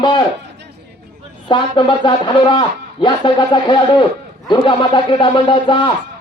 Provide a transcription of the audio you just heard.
7 नंबरचा धानोरा या संघाचा खेळाडू, दुर्गा माता क्रीडा मंडळाचा.